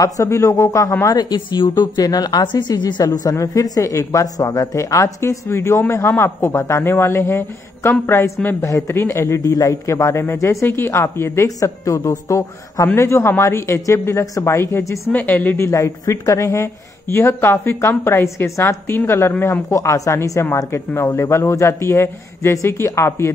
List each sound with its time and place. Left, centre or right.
0.0 s speech: left
1.0 s speech: left
8.5 s speech: left
8.9 s speech: left
11.4 s speech: left
15.1 s speech: left
15.6 s speech: left
19.7 s speech: left